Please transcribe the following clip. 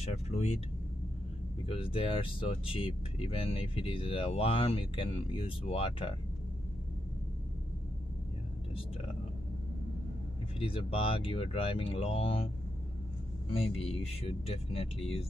Fluid, because they are so cheap. Even if it is warm, you can use water. Yeah, just if it is a bug, you are driving long, maybe you should definitely use.